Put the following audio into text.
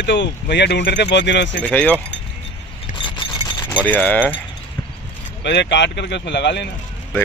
तो भैया ढूंढ रहे थे बहुत दिनों से। दिखाइयो, बढ़िया है। भैया काट करके उसमें लगा लेना।